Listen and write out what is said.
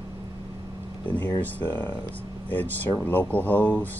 Then here's the Edge server, localhost.